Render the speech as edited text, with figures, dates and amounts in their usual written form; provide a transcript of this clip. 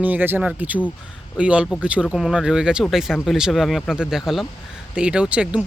নিয়ে গেছেন, আর কিছু ওই অল্প কিছু এরকম ওনার রয়ে গেছে, ওটাই স্যাম্পেল হিসেবে আমি আপনাদের দেখালাম। তো এটা হচ্ছে একদম।